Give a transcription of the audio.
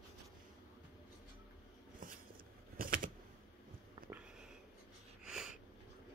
(no speech)